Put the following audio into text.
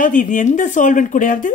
இது எந்த சால்வெண்ட் கூடயாவது.